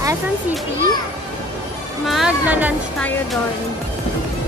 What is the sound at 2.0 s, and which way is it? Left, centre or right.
Speech, centre.